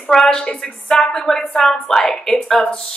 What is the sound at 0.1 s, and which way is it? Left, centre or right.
A woman's voice, centre.